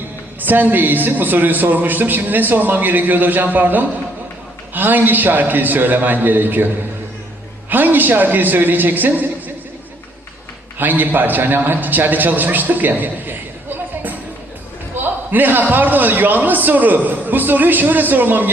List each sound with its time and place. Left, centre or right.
0.3 s a man's voice: right
7.7 s a man's voice: right
10.8 s a man's voice: right
15.0 s a man's voice: right